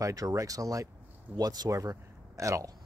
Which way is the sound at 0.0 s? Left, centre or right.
Right.